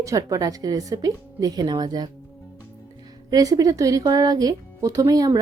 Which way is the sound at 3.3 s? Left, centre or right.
Right.